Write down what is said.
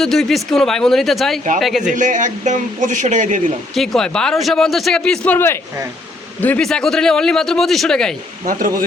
দুই পিস কোনো ভাই বন্ধু নিতে চাই প্যাকেজে নিলে একদম 2500 টাকা দিয়ে দিলাম। কি কয়, 1250 টাকা পিস পড়বে? হ্যাঁ। দুই পিস একত্রে নিলে অনলি মাত্র 2500 টাকায়। মাত্র।